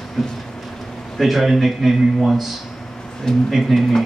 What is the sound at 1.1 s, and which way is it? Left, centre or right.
Speech, centre.